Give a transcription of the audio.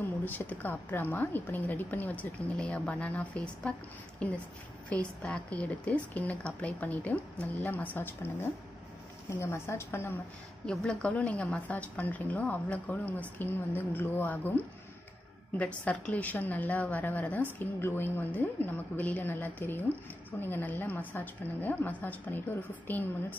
முடிச்சதுக்கு அப்புறமா இப்போ நீங்கள் ரெடி பண்ணி வச்சுருக்கீங்க இல்லையா banana face pack, இந்த ஃபேஸ் பேக்கை எடுத்து ஸ்கின்னுக்கு அப்ளை பண்ணிவிட்டு நல்லா மசாஜ் பண்ணுங்கள். நீங்கள் மசாஜ் பண்ண எவ்வளோக்கு எவ்வளோ நீங்கள் மசாஜ் பண்ணுறீங்களோ அவ்வளோக்கு அவ்வளோ உங்கள் ஸ்கின் வந்து க்ளோ ஆகும். பிளட் சர்க்குலேஷன் நல்லா வர வர தான் ஸ்கின் க்ளோயிங் வந்து நமக்கு வெளியில் நல்லா தெரியும். ஸோ நீங்கள் நல்லா மசாஜ் பண்ணுங்கள். மசாஜ் பண்ணிவிட்டு ஒரு 15 மினிட்ஸ்.